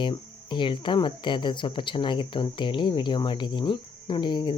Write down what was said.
ಹೇಳ್ತಾ ಮತ್ತು ಅದು ಸ್ವಲ್ಪ ಚೆನ್ನಾಗಿತ್ತು ಅಂತೇಳಿ ವಿಡಿಯೋ ಮಾಡಿದ್ದೀನಿ ನೋಡಿ.